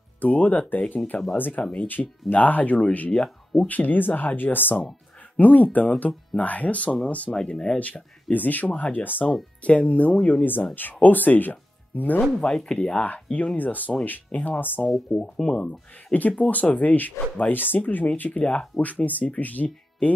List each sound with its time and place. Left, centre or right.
0.2 s speech: left
1.6 s speech: left
1.9 s speech: left
4.4 s speech: left
5.4 s speech: left
7.4 s speech: left
7.8 s speech: left
9.6 s speech: left
10.7 s speech: left
12.4 s speech: centre
13.0 s speech: left
15.3 s speech: centre
16.1 s speech: left